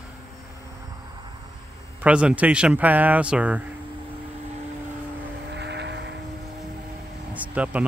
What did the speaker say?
Presentation pass or stepping